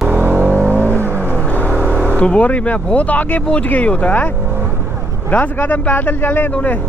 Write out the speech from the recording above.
तो बोल रही मैं बहुत आगे पहुंच गई होता है, 10 कदम पैदल चले तूने।